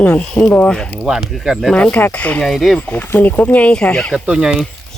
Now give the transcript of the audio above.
นั่นเห็นบ่ แบบหมู่บ้านคือกัน หมานคัก ตัวใหญ่เด้กบ มื้อนี้กบใหญ่ค่ะ เขียดกับตัวใหญ่